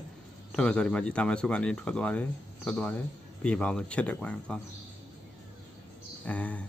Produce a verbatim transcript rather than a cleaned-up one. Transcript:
ထွက်မယ်ဆိုတော့ဒီမှာကြည့်တာမန်ဆုကနေထွက်သွားတယ်ထွက်သွားတယ်ပြီးရင်ဘာလို့ချက်တဲ့ coin ကိုသွားမယ်အဲ။